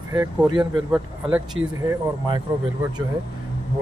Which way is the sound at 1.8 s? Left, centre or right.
Centre.